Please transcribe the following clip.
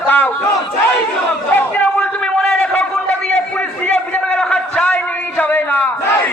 দাও। তৃণমূল, তুমি মনে রেখো, গুন্ডা দিয়ে, পুলিশ দিয়ে বিজেপিকে রাখা যায়নি, যাবে না।